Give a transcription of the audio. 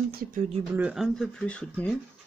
Un petit peu du bleu un peu plus soutenu.